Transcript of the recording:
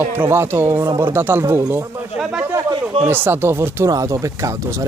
Ho provato una bordata al volo, non è stato fortunato, peccato.